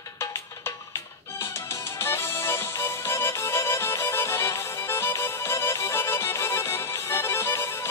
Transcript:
(no speech)